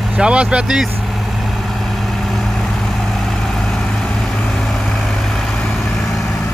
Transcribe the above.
शाबाश 35।